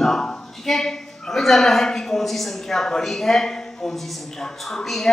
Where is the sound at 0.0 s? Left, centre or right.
Centre.